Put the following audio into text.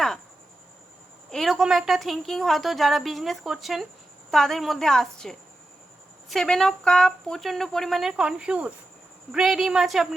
এরকম একটা থিঙ্কিং হয়তো যারা বিজনেস করছেন তাদের মধ্যে আসছে। Seven of cup, প্রচণ্ড পরিমাণের কনফিউজ, গ্রে ডিম আছে। আপনি।